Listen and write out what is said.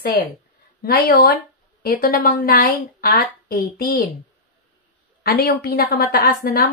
Ngayon, ito namang 9 at 18. Ano yung pinakamataas na